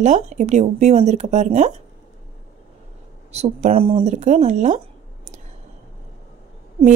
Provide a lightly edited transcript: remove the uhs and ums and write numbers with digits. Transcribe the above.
நல்லா எப்படி உப்பி வந்திருக்கு பாருங்கள். சூப்பராக நம்ம வந்திருக்கு நல்லா.